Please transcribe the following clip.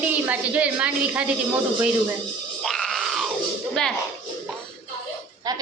ટીવીમાં છે, જોઈએ માંડવી ખાધી હતી, મોઢું ભર્યું હે. બા.